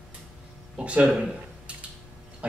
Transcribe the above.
Obsérvenla.